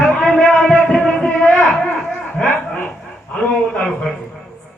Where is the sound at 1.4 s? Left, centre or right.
Left.